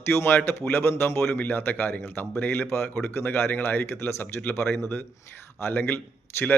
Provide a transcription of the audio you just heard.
സത്യവുമായിട്ട് പുലബന്ധം പോലും ഇല്ലാത്ത കാര്യങ്ങൾ തമ്പനയിൽ കൊടുക്കുന്ന കാര്യങ്ങളായിരിക്കത്തില്ല സബ്ജക്റ്റിൽ പറയുന്നത്. അല്ലെങ്കിൽ ചില